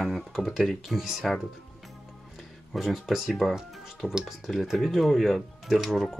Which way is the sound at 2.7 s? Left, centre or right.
Centre.